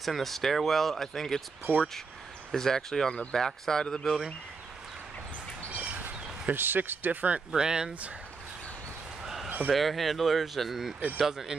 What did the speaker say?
It's in the stairwell. I think its porch is actually on the back side of the building. There's 6 different brands of air handlers, and it doesn't.